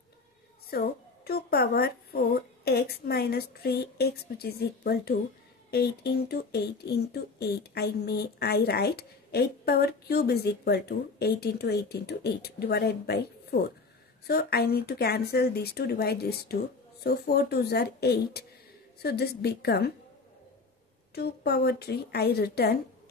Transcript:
So 2 power 4x minus 3x, which is equal to 8 into 8 into 8. I write 8 power cube is equal to 8 into 8 into 8 divided by 4. So I need to cancel these two, divide these two. So 4 2s are 8. So this become 2 power 3. I return.